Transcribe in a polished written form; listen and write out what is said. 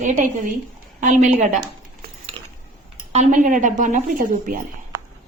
Late అవుతుంది. అల్లం ఎల్లిగడ్డ డబ్బా అన్నప్పుడు ఇట్లా చూపించాలి.